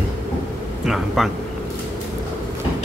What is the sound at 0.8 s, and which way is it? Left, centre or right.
Speech, centre.